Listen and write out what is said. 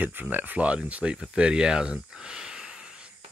From that flight, I didn't sleep for 30 hours and